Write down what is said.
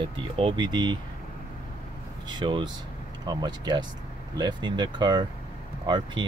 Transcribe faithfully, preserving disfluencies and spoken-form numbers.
The O B D, it shows how much gas left in the car, R P